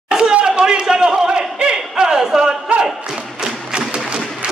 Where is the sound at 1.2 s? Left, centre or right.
Right.